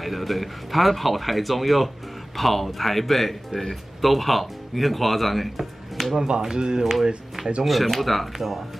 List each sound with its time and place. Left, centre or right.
0.0 s speech: centre
6.1 s speech: right; by 8.6 s centre